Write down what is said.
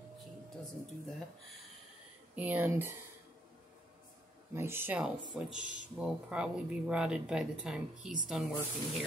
He doesn't do that. And my shelf, which will probably be rotted by the time he's done working here.